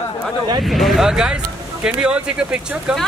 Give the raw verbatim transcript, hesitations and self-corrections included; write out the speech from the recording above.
Uh, guys, can we all take a picture? Come.